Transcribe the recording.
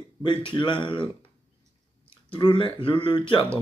မိတ္ထီလာတို့ သူတို့လည်း အလိုလိုကျသွား။